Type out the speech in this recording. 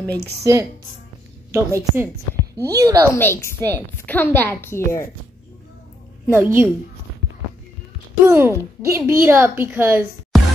Makes sense. Don't make sense. You don't make sense. Come back here. No, you. Boom. Get beat up because.